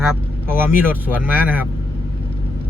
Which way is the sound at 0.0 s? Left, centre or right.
Centre.